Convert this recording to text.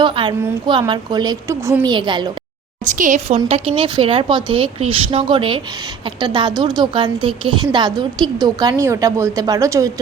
আর মুঙ্কু আমার কোলে একটু ঘুমিয়ে গেল। আজকে ফোনটা কিনে ফেরার পথে কৃষ্ণনগরের একটা দাদুর দোকান থেকে, দাদুর ঠিক দোকানই ওটা বলতে পারো, চৈত্র।